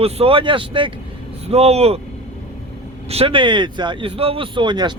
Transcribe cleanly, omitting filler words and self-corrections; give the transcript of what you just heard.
Соняшник, знову пшениця і знову соняшник.